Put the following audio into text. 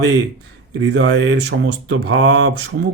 হৃদয়ের সমস্ত ভাব।